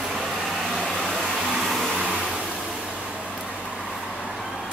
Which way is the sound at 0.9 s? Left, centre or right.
Centre.